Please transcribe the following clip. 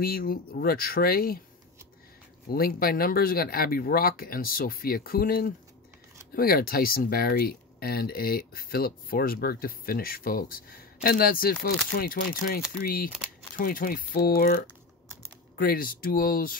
Louis Rattray. Linked by numbers, we got Abby Rock and Sophia Kunin. And we got a Tyson Barrie and a Filip Forsberg to finish, folks. And that's it, folks. 2020, 23, 2024 greatest duos.